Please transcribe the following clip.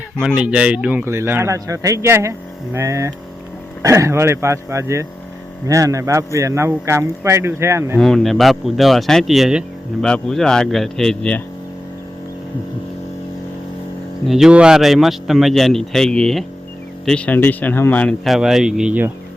Money જાય ડુંગળી લાણ. 6:30 થઈ ગયા છે ને વળી પાછ આજે મેં અને બાપુએ નવું કામ ઉપાડ્યું છે અને હું ને બાપુ દવા છાંટીએ છે ને બાપુ જો આગળ થઈ ગયા ને જુવાર મસ્ત મજાની થઈ ગઈ છે. ટીસણ ટીસણ હમાણી થવા આવી ગઈ જો.